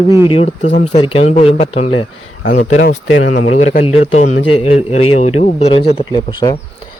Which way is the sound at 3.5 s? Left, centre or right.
Left.